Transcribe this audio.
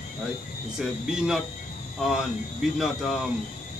Right? He said, be not.